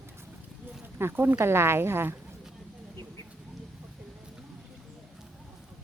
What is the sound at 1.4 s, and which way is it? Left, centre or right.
Speech, right.